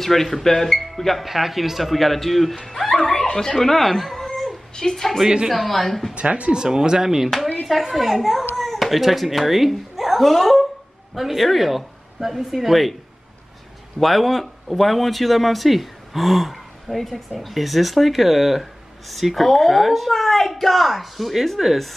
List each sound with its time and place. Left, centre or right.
0.0 s speech: centre
1.2 s speech: centre
4.3 s cat: centre
5.5 s speech: centre
6.1 s speech: right
6.5 s speech: centre
13.9 s speech: centre